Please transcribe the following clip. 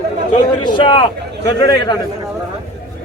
3400, 14 টাকা।